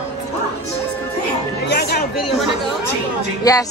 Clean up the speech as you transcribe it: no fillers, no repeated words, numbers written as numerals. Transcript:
Y'all got a video. Wanna go? Yes.